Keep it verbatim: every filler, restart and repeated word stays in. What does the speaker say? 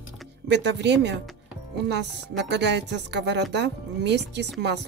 В это время у нас накаляется сковорода вместе с маслом.